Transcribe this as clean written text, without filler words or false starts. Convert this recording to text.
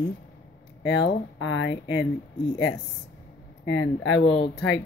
And I will type